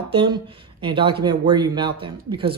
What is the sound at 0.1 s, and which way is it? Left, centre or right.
Speech, centre.